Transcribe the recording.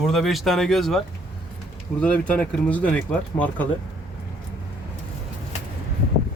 Burada 5 tane göz var. Burada da bir tane kırmızı dönek var markalı.